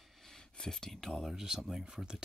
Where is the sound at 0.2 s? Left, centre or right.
Centre.